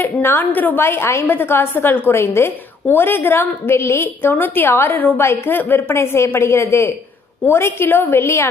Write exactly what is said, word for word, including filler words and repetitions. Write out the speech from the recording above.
நான்கு ரூபாய் ஐம்பது காசுகள் குறைந்து ஒரு கிராம் வெள்ளி தொண்ணூத்தி ஆறு ரூபாய்க்கு விற்பனை செய்யப்படுகிறது. ஒரு கிலோ வெள்ளியான.